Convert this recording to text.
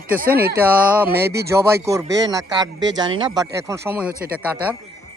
দেখতেছেন এটা মেবি জবাই করবে না কাটবে জানি না, বাট এখন সময় হচ্ছে এটা কাটার।